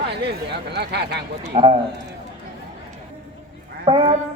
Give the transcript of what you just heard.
เล่นเหลือกันราคาทางบ่ดี เออ แปด